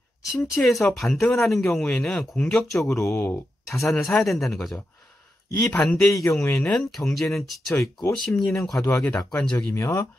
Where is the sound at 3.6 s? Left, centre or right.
Centre.